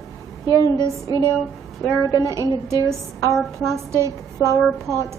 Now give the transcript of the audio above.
Here in this video, we are gonna introduce our plastic flower pot.